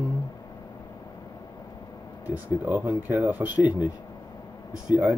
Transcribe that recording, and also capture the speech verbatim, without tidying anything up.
Das geht auch in den Keller. Verstehe ich nicht. Ist die eine